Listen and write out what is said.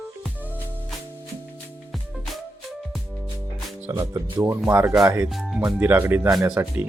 चला तर दोन मार्ग आहेत मंदिराकडे जाण्यासाठी.